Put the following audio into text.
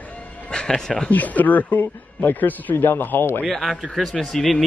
I know. You threw my Christmas tree down the hallway. Well, yeah, after Christmas, you didn't